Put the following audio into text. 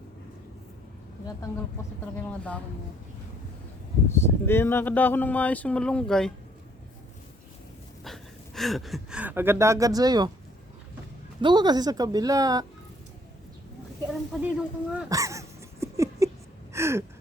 Tinatanggal ko kasi talaga yung mga dahon niya. Hindi na nakadahon ng maayos yung malunggay. Agad-agad sa'yo. Doon ka kasi sa kabila. Nakikialam ka din, doon ka nga.